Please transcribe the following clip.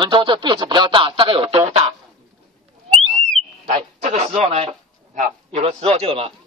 们说这叶子比较大，大概有多大？来，这个时候呢，啊，有的时候就什么？